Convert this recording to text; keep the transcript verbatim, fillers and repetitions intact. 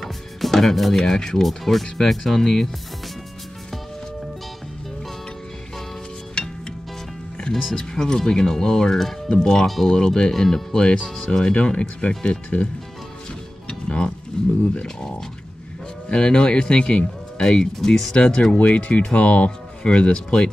I don't know the actual torque specs on these. And this is probably gonna lower the block a little bit into place, so I don't expect it to not move at all. And I know what you're thinking. I these studs are way too tall for this plate.